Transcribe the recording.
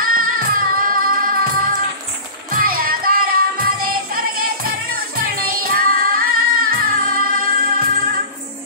ಮಾಯಾಗಾರ ಮಾದೇಶ್ವರಗೆ Sharanu Sharanayya.